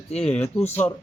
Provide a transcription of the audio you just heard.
તે હેતુસર.